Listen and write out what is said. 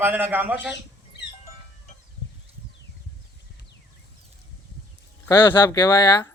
પાંદડા ગામ હશે. કયો સાપ કહેવાય આ?